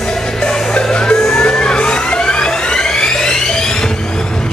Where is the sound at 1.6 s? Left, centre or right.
Left.